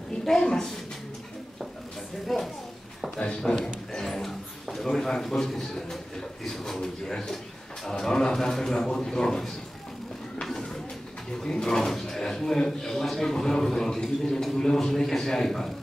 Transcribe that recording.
Υπέρ μας. Βεβαίως. Καλησπέρα. Εγώ είμαι φανατικός της τεχνολογίας, αλλά παρόλα αυτά πρέπει να πω ότι τρόμαξα. Γιατί; Τρόμαξα. Ας πούμε, εγώ βασικά υποφέρω από τενοντίτιδες γιατί δουλεύω συνέχεια σε iPad.